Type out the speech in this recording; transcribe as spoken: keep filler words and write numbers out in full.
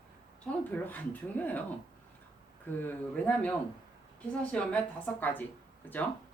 저는 별로 안 중요해요. 그 왜냐면 기사 시험에 다섯 가지, 그죠?